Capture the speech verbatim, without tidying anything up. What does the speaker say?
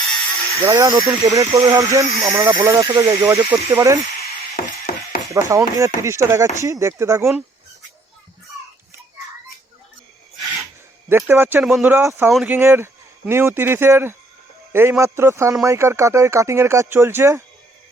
যারা যারা নতুন ক্যাবিনেট করবে ভাবছেন, আপনারা ভোলাদার সাথে যোগাযোগ করতে পারেন। এবার সাউন্ড কিংয়ের তিরিশটা দেখাচ্ছি, দেখতে থাকুন। দেখতে পাচ্ছেন বন্ধুরা, সাউন্ড কিংয়ের নিউ তিরিশের এইমাত্র সানমাইকার কাটার কাটিংয়ের কাজ চলছে।